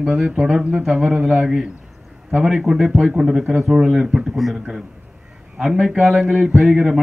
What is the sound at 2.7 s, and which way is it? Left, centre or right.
A man's voice, centre.